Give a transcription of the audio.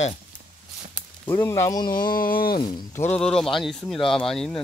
으름나무는 더러더러 많이 있습니다. 많이 있는.